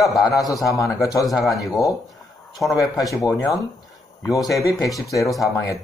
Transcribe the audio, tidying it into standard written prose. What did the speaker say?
많아서 사망한 거 전사가 아니고 1585년 요셉이 110세로 사망했다.